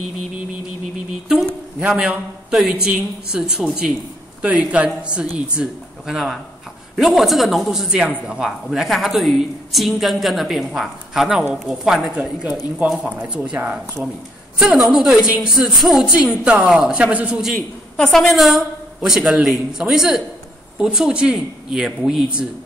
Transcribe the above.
哔哔哔哔哔哔哔哔，咚！你看到没有？对于茎是促进，对于根是抑制，有看到吗？好，如果这个浓度是这样子的话，我们来看它对于茎跟根的变化。好，那我换那个一个荧光黄来做一下说明。这个浓度对于茎是促进的，下面是促进，那上面呢，我写个0，什么意思？不促进也不抑制。